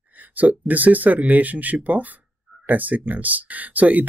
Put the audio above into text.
So this is the relationship of test signals. So.